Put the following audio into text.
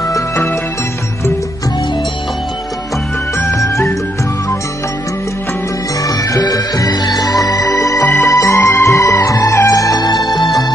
(no speech)